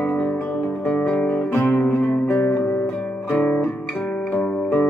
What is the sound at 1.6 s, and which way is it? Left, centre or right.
Music, left.